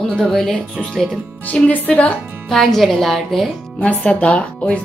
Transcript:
Onu da böyle süsledim. Şimdi sıra pencerelerde, masada. O yüzden